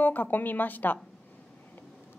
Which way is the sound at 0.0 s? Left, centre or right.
Left.